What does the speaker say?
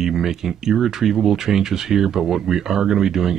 Making irretrievable changes here, but what we are going to be doing